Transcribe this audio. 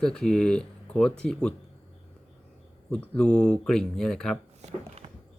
ก็คือโค้ดที่อุดรูกริ่งเนี่ยนะครับ